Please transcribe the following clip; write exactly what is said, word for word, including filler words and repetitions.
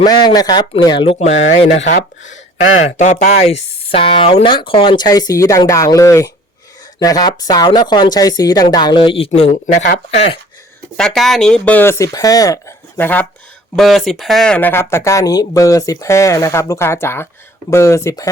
มากนะครับ เนี่ยลูกไม้นะครับ อ่า ต่อไปสาวนครชัยศรีด่างๆเลย นะครับ สาวนครชัยศรีด่างๆเลยอีกหนึ่งนะครับอ่ะ ตะกร้านี้เบอร์สิบห้านะครับ เบอร์สิบห้านะครับ ตะกร้านี้เบอร์สิบห้านะครับ ลูกค้าจ๋าเบอร์สิบห้า